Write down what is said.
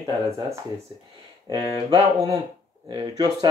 Dərəcə Selsi. Və onun göstərdiyi.